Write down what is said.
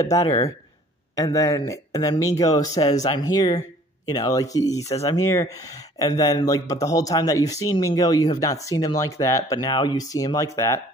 Better. And then Mingo says, "I'm here." You know, like he says, "I'm here." And then like, but the whole time that you've seen Mingo, you have not seen him like that. But now you see him like that.